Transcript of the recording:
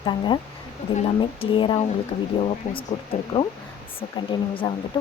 அது எல்லாமே கிளியராக உங்களுக்கு வீடியோவாக போஸ்ட் கொடுத்துருக்குறோம். ஸோ கண்டினியூஸாக வந்துட்டு.